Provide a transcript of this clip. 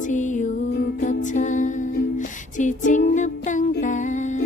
ที่อยู่กับเธอ ที่จริงนับตั้งแต่